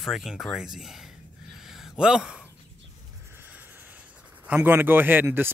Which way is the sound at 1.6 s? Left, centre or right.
Centre.